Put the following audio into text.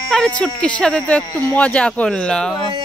আরে ছুটকির সাথে তো একটু মজা করলাম।